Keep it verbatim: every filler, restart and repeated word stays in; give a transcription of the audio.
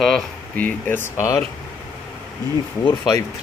P S R E four five.